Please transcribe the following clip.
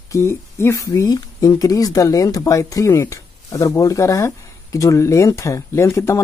कि if we increase the length by 3 unit, अगर बोल क्या रहा है कि जो लेंथ है, लेंथ कितना।